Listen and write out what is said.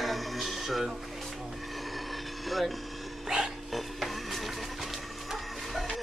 You should. Run.